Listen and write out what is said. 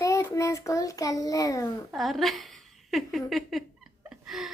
నేను స్కూల్కి వెళ్ళలేదు. అర్రే.